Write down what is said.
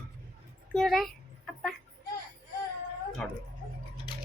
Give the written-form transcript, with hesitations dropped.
ಇವ್ರೆ ಅಪ್ಪ. ನೋಡು.